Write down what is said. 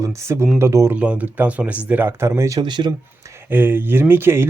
Alıntısı. Bunu da doğruladıktan sonra sizlere aktarmaya çalışırım. 22 Eylül.